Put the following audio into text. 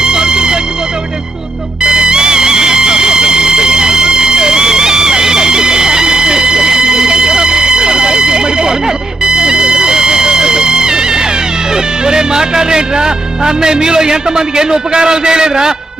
మనుషులు చచ్చిపోతా ఉంటే చూస్తా ఉంటారే. ఒరే మాట్లాడరేంట్రా? అన్నయ్య మీలో ఎంతమందికి ఎన్ని ఉపకారాలు చేయలేదురా?